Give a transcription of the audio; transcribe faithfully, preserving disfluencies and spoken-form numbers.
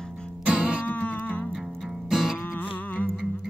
Mm, mm.